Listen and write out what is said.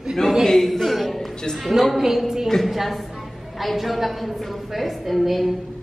No paint, just no painting, just I draw a pencil first and then.